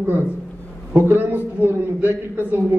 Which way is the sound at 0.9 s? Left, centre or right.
Right.